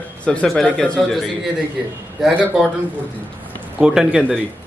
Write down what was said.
सबसे पहले क्या चीज़ है? जैसे ये देखिए, ये आएगा कॉटन कुर्ती, कॉटन के अंदर ही।